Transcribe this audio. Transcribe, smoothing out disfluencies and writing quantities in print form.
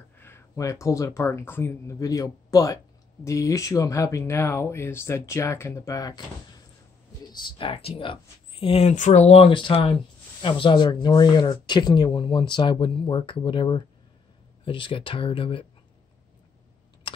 When I pulled it apart and cleaned it in the video, but the issue I'm having now is that jack in the back is acting up. And for the longest time, I was either ignoring it or kicking it when one side wouldn't work or whatever. I just got tired of it.